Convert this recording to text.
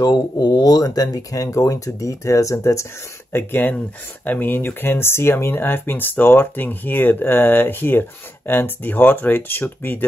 All, and then we can go into details. And that's again, I mean, you can see, I mean, I've been starting here, and the heart rate should be